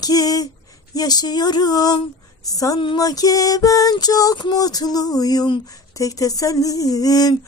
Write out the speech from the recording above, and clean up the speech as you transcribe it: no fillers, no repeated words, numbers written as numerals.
Ki yaşıyorum, sanma ki ben çok mutluyum. Tek tesellim.